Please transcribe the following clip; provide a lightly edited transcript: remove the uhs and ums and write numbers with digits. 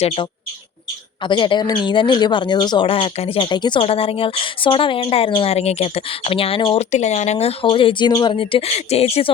കേട്ടോ. അപ്പോൾ ചേട്ടായി പറഞ്ഞു, നീ തന്നെയല്ലേ പറഞ്ഞത് സോഡ ആക്കാൻ. ചേട്ടായിക്ക് സോഡ നാരങ്ങ സോഡ വേണ്ടായിരുന്നു നാരങ്ങയ്ക്കകത്ത്. അപ്പോൾ ഞാൻ ഓർത്തില്ല, ഞാനങ്ങ് ഓ ചേച്ചി എന്ന് പറഞ്ഞിട്ട് ചേച്ചി.